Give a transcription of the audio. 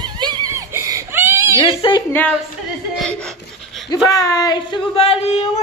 You're safe now, citizen. Goodbye, somebody.